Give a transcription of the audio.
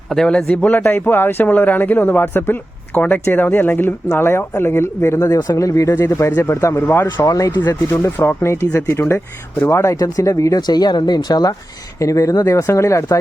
അതേപോലെ സിബുള്ള ടൈപ്പ് ആവശ്യമുള്ളവരാണെങ്കിൽ ഒന്ന് വാട്സപ്പിൽ കോൺടാക്ട് ചെയ്താൽ മതി. അല്ലെങ്കിൽ നാളെയോ അല്ലെങ്കിൽ വരുന്ന ദിവസങ്ങളിൽ വീഡിയോ ചെയ്ത് പരിചയപ്പെടുത്താം. ഒരുപാട് ഷോൾ നൈറ്റീസ് എത്തിയിട്ടുണ്ട്, ഫ്രോക്ക് നൈറ്റീസ് എത്തിയിട്ടുണ്ട്. ഒരുപാട് ഐറ്റംസിന്റെ വീഡിയോ ചെയ്യാറുണ്ട്. ഇൻഷാല്ല ഇനി വരുന്ന ദിവസങ്ങളിൽ അടുത്ത.